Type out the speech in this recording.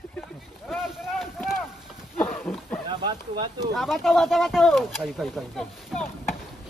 Serang, serang, serang. Ya, batu, batu. Ya, batu, batu, batu. Kayu, kayu, kayu, kayu.